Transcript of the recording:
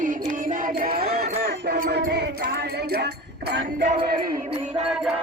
वीणा घ्या, हातामध्ये टाळ घ्या, खांद्यावरी वीणा घ्या.